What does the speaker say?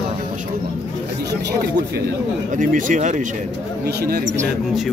ما شاء الله. هذه شحال كتقول فيها؟ هذه 200 ريش هذه. 200 ريش.